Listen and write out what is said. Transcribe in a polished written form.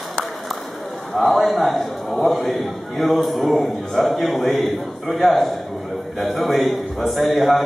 Але й наче молоді, і розумні, жартівливі, трудящі дуже, працьовиті, веселі, гарні.